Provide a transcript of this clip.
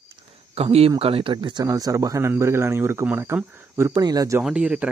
காங்கேயம் காலை tractor channel சார்பாக நண்பர்கள் அனைவருக்கும் வணக்கம். விற்பனையில் ஜாண்டியர்.